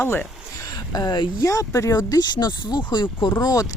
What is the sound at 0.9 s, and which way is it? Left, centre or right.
Speech, left.